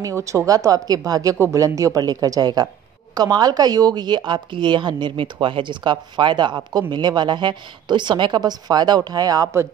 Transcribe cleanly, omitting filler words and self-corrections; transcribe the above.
उच्च होगा तो आपके भाग्य को बुलंदियों पर लेकर जाएगा। कमाल का योग ये आपके लिए यहाँ निर्मित हुआ है, जिसका फ़ायदा आपको मिलने वाला है। तो इस समय का बस फ़ायदा उठाएं आप।